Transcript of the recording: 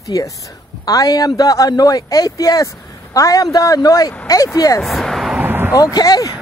Atheist. I am the annoyed atheist. I am the annoyed atheist. Okay?